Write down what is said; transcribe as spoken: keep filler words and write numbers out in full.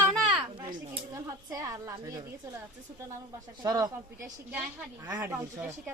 না। কিছুক্ষণ হচ্ছে আর লামি এদিকে চলে যাচ্ছে ছোট নানুর বাসা থেকে কম্পিউটার শিখে, কম্পিউটার শিখা।